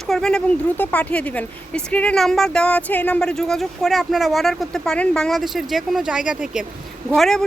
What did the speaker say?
করবেন এবং দ্রুত পাঠিয়ে দিবেন। স্ক্রিনে নাম্বার দেওয়া আছে, এই নাম্বারে যোগাযোগ করে আপনারা অর্ডার করতে পারেন বাংলাদেশের যে কোনো জায়গা থেকে ঘরে।